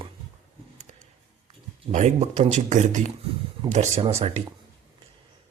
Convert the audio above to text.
भाविक भक्तांची गर्दी दर्शनासाठी.